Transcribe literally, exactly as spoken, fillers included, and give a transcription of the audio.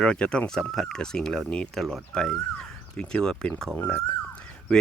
เราจะต้องสัมผัสกับสิ่งเหล่านี้ตลอดไป จึงชื่อว่าเป็นของหนัก